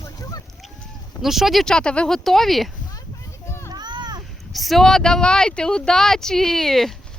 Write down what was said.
Ну що, дівчата, ви готові? Все, давайте, удачі!